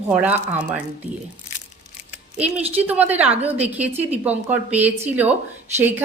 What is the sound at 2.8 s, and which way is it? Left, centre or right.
Speech, centre.